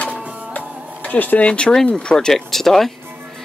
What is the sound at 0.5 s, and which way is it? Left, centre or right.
Music, left.